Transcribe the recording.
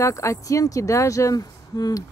Так, оттенки даже.